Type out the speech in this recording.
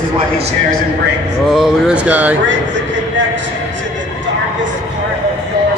What he shares and brings. Oh, look at this guy. Brings a connection to the darkest part of your